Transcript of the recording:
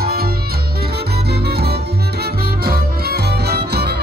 (no speech)